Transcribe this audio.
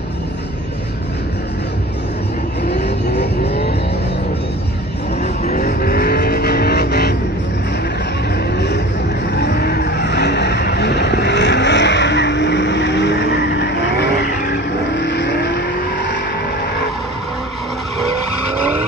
(no speech)